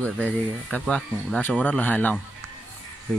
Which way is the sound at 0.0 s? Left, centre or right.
Centre.